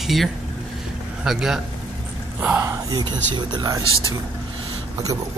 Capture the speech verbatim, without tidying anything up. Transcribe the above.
Here I got, oh, you can see with the lights too. Okay, but.